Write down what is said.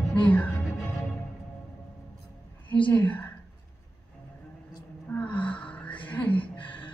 No. You do. Oh, okay.